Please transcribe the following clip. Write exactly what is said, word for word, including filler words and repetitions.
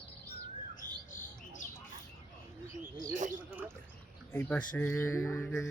এই পাশে।